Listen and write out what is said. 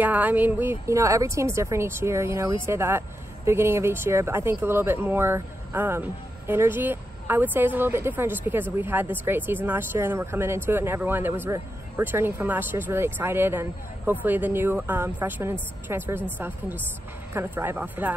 Yeah, I mean, you know, every team's different each year. You know, we say that beginning of each year, but I think a little bit more energy, I would say, is a little bit different just because we've had this great season last year and then we're coming into it and everyone that was returning from last year is really excited, and hopefully the new freshmen and transfers and stuff can just kind of thrive off of that.